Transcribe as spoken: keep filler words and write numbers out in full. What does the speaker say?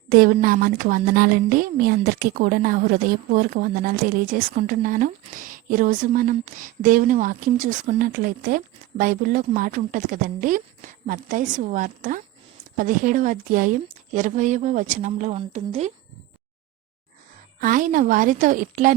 దేవుని నామానికి వందనాలండి. మీ అందరికీ కూడా నా హృదయపూర్వక వందనాలు తెలియజేసుకుంటున్నాను. ఈరోజు మనం దేవుని వాక్యం చూసుకున్నట్లయితే బైబిల్లో ఒక మాట ఉంటుంది కదండి. మత్తయి సువార్త పదిహేడవ అధ్యాయం ఇరవైవ వచనంలో ఉంటుంది. ఆయన వారితో ఇట్లా.